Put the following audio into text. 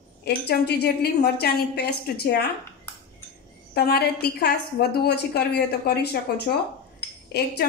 1 ચમચી જેટલી મરચાંની પેસ્ટ છે આ. તમારે તીખાશ વધુ ઓછી કરવી હોય તો કરી શકો છો. 1